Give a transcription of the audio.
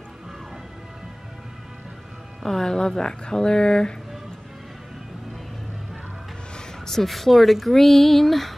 Oh, I love that color. Some Florida green.